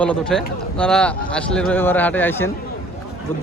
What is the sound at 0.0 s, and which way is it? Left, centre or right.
A man's voice, centre.